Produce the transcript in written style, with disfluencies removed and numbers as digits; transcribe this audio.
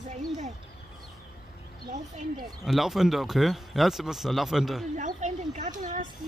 Ende. Laufende. Ein Laufende, okay. Ja, jetzt ist was, ein Laufende. Wenn du Laufende im Garten hast,